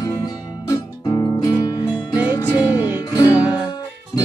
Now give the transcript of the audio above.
Me tika.